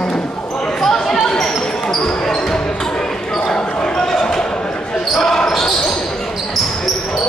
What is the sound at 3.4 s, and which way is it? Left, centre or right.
Basketball bounce, left.